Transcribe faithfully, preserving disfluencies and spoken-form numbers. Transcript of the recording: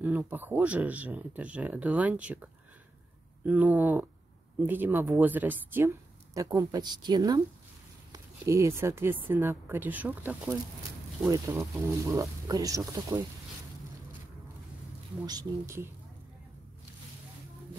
Ну, похоже же, это же одуванчик. Но, видимо, в возрасте, таком почтенном. И, соответственно, корешок такой. У этого, по-моему, был корешок такой мощненький.